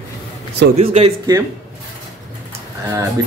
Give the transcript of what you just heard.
So these guys came.